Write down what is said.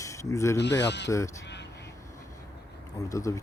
Üzerinde yaptı, evet. Orada da bir